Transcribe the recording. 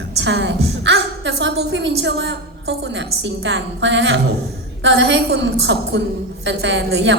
ใช่ อ่ะแต่ฟอร์บุ๊กพี่มินเชื่อว่าพวกคุณอะ sync กัน เพราะฉะนั้นอะ ครับผม เราจะให้คุณขอบคุณแฟนๆ หรืออยาก